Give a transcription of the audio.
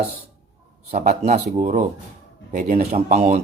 Sapat na siguro. Pwede na siyang pangontra.